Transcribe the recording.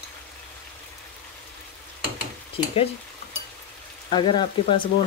ठीक है जी। अगर आपके पास वो